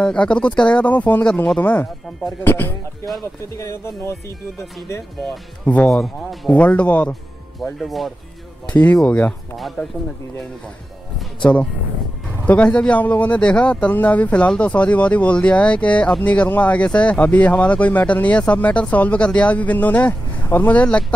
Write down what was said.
अगर कुछ करेगा तो मैं फ़ोन कर लूँगा तुम्हें। संपर्क करें। आपके बार बकचोदी करेगा तो नो सीट युद्ध सीधे war, war, world war, world war. ठीक हो गया, वहाँ तक तो नतीजा ही नहीं पहुँचता। चलो तो कहीं अभी आप लोगों ने देखा, तरुण ने अभी फ़िलहाल तो सॉरी वॉरी बोल दिया है कि अब नहीं करूँगा आगे से, अभी हमारा कोई मैटर नहीं है, सब मैटर सॉल्व कर दिया अभी बिन्नू ने। और मुझे लगता